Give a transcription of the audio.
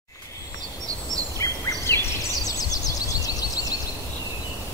(no speech)